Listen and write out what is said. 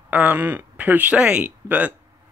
Per se, but